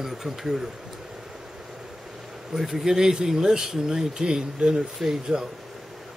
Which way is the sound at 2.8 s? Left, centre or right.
Centre.